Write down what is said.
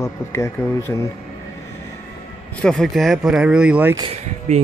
Up with geckos and stuff like that, but I really like being